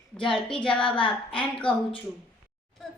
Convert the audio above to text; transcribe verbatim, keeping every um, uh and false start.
ઝડપી જવાબ આપ એમ કહું છું.